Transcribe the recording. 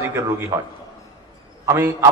রোগী হয়। আমি।